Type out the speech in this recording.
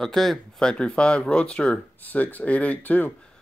Okay, Factory 5 Roadster 6882.